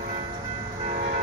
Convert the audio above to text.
(no speech)